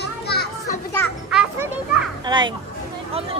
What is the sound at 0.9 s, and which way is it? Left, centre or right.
Children playing, centre.